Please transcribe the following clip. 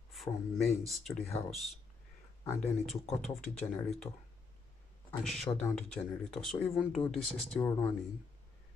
from mains to the house, and then it will cut off the generator and shut down the generator. So even though this is still running,